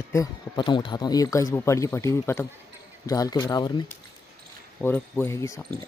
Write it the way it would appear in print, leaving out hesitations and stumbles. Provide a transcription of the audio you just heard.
पे और पतंग उठाता हूँ। एक गाइस वो पड़ी है फटी हुई पतंग जाल के बराबर में, और एक वो हैगी सामने।